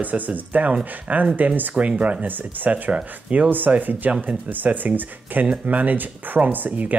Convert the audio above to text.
Processors down and dim screen brightness, etc. You also, if you jump into the settings, can manage prompts that you get.